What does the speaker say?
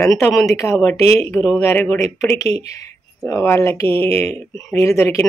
అనంతం ఉంది కాబట్టి గురువుగారు కూడా ఇప్పటికీ వాళ్ళకి వీలు దొరికిన.